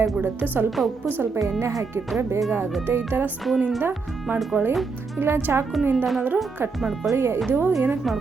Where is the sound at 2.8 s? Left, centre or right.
Right.